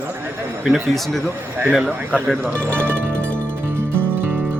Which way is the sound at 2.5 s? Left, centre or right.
Left.